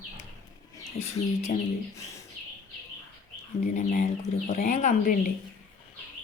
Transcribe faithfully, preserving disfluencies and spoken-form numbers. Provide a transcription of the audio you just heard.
ഷീറ്റാണിത്. ഇതിന്റെ മേൽക്കൂര കുറേ കമ്പിയുണ്ട്.